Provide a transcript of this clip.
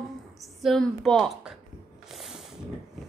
Rosenborg.